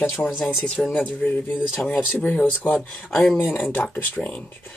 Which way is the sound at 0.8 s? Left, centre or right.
Left.